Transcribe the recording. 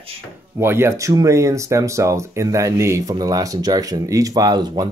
Well, you have 2 million stem cells in that knee from the last injection. Each vial is